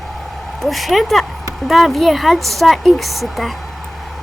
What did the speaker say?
Bo się da wjechać za XT.